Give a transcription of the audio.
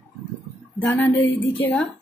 दाना नहीं दिखेगा।